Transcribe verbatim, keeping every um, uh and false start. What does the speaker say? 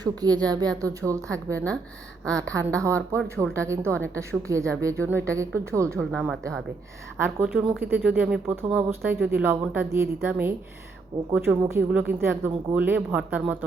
শুকিয়ে যাবে, এত ঝোল থাকবে না। ঠান্ডা হওয়ার পর ঝোলটা কিন্তু অনেকটা শুকিয়ে যাবে, এজন্য এটাকে একটু ঝোল ঝোল নামাতে হবে। আর কচুরমুখিতে যদি আমি প্রথম অবস্থায় যদি লবণটা দিয়ে দিতাম, এই কচুরমুখিগুলো কিন্তু একদম গলে ভর্তার মতো।